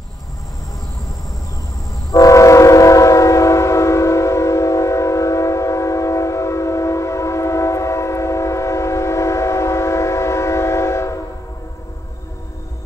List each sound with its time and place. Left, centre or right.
2.0 s train: left